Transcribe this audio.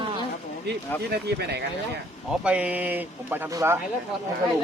พี่นาทีไปไหนกันครับเนี่ย อ๋อไปผมไปทำธุระให้กับลุง